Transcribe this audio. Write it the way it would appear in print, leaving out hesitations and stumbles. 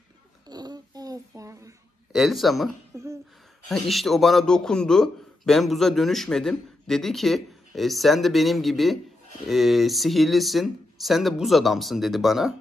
Elsa. Elsa mı? Ha, işte o bana dokundu. Ben buza dönüşmedim. Dedi ki sen de benim gibi sihirlisin. Sen de buz adamsın dedi bana.